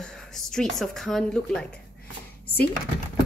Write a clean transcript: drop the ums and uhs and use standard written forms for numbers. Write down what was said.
Streets of Cannes look like. See?